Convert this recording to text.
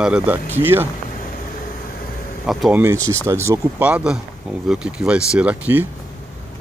Área da Kia. Atualmente está desocupada. Vamos ver o que que vai ser aqui.